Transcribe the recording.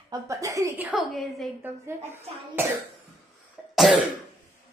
अब पता नहीं क्या हो गया इसे एकदम से।